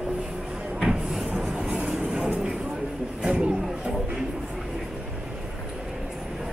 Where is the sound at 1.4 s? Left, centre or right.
Centre.